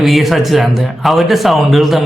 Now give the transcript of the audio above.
VS Achuthanandan, അവരുടെ സൗണ്ടുകൾ തമ്മിൽ.